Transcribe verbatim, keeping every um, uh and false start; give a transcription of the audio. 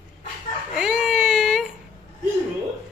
Eh.